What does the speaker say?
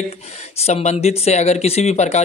संबंधित से अगर किसी भी प्रकार।